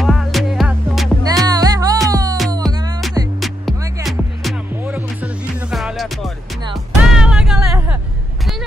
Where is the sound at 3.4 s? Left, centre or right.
Centre.